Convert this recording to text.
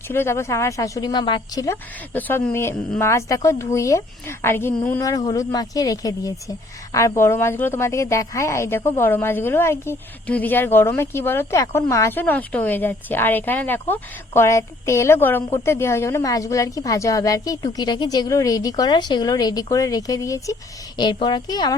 ছিল, তারপর আমার শাশুড়ি মা বাছছিল। তো সব মাছ দেখো ধুয়ে আর কি নুন আর হলুদ মাখিয়ে রেখে দিয়েছে। আর বড় মাছগুলো তোমাদেরকে দেখায়, এই দেখো বড় মাছগুলো আর কি ধুয়ে দিয়েছে। আর গরমে কি বলতো এখন মাছও নষ্ট হয়ে যাচ্ছে। আর এখানে দেখো কড়াইতে তেলও গরম করতে দেওয়া হয়েছে, মানে মাছগুলো আর কি ভাজা হবে। আর কি টুকিটাকি যেগুলো রেডি করার সেগুলো রেডি করে রেখে দিয়েছি। এরপর আর কি আমার।